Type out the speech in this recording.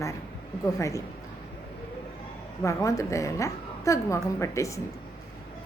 గుహ అది. భగవంతుడి దయ వల్ల తగ్గుముఖం పట్టేసింది.